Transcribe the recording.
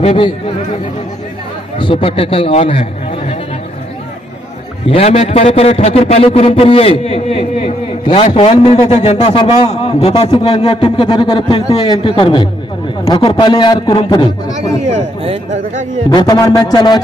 अभी भी super tackle on है। यह मैच ପରେ ପରେ ଠାକୁରପାଲି କୁରୁମପୁରୀ ଲାଷ୍ଟ 1 ମିନିଟ୍ ଅଛେ, ଯେନ୍ତା ସରବା ଯଥାଶୀଘ୍ର ନିଜର ଟିମ୍ କେ ଧରି କରି ଫିଲ୍ଡ ଏଣ୍ଟ୍ରି କରବେ। ଠାକୁରପାଲି ଆର୍ କୁରୁମପୁରୀ। ବର୍ତ୍ତମାନ ମ୍ୟାଚ୍ ଚାଲୁ।